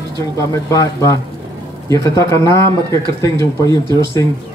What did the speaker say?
Jong ba met ba ya kata kana mat ke kerteng jong pa yim tirosing.